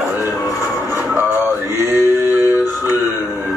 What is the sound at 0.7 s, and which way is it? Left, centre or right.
Music, right.